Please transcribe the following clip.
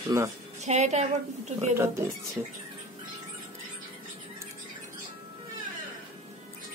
না, ছায়াটা আবার একটু দিয়ে দাও। দিচ্ছি।